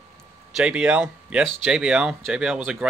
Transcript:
JBL, yes, JBL. JBL was a great